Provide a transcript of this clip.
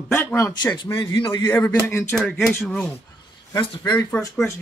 Background checks, man. You know, you ever been in an interrogation room? That's the very first question.